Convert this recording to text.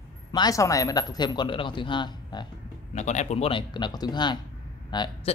Mãi sau này mới đặt được thêm con nữa là con thứ hai. Đấy, là con S41 này là con thứ hai. Đấy, rất.